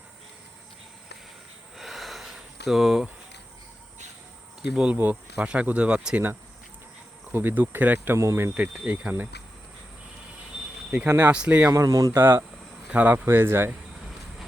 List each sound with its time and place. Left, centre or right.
1.7 s sniff: centre
4.7 s speech: centre
7.3 s speech: right
8.1 s speech: right
8.5 s speech: centre
11.2 s speech: centre
11.7 s speech: right
12.1 s speech: right
12.9 s speech: centre
13.2 s speech: right